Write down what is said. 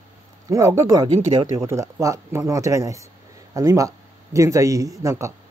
まあ、岡君は元気だよということだは、まあ、間違いないです。今、現在、なんか、